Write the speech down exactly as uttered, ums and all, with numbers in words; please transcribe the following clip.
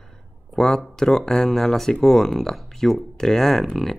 quattro n alla seconda più tre n.